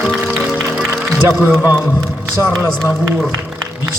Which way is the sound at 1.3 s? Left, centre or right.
Right.